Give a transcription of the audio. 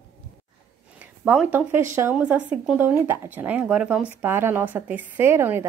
Bom, então fechamos a segunda unidade, né? Agora vamos para a nossa terceira unidade.